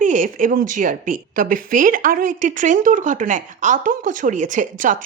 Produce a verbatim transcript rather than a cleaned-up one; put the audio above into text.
এবং জিআরপি। তবে ফের আরও একটি ট্রেন দুর্ঘটনায় আতঙ্ক ছড়িয়েছে যাত্রী।